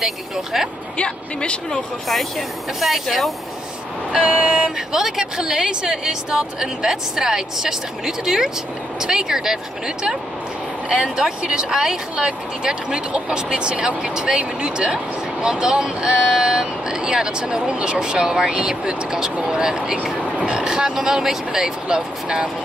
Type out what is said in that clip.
Denk ik nog, hè? Ja, die missen we nog, een feitje. Een feitje. Wat ik heb gelezen is dat een wedstrijd 60 minuten duurt. 2 keer 30 minuten. En dat je dus eigenlijk die 30 minuten op kan splitsen in elke keer 2 minuten. Want dan, ja, dat zijn de rondes of zo waarin je punten kan scoren. Ik ga het nog wel een beetje beleven, geloof ik, vanavond.